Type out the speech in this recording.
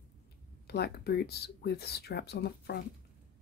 Black boots with straps on the front.